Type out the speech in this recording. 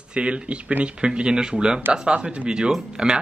Zählt, ich bin nicht pünktlich in der Schule. Das war's mit dem Video.